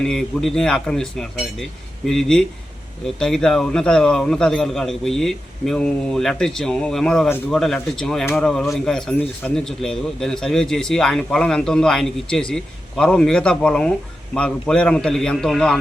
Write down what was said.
గుడిని ఆక్రమిస్తున్నారు సార్. ఇది మీరు ఇది తగిన ఉన్నతాధికారుల కాడికి పోయి మేము లెటర్ ఇచ్చాము, ఎంఆర్ఓ గారికి కూడా లెటర్ ఇచ్చాము. ఎంఆర్ఓ గారు కూడా ఇంకా స్పందించట్లేదు. దాన్ని సర్వే చేసి ఆయన పొలం ఎంత ఉందో ఆయనకి ఇచ్చేసి కొరవ మిగతా పొలం మాకు పోలేరమ్మ తల్లికి ఎంత ఉందో.